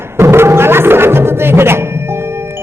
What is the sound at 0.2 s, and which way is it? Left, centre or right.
Music, right.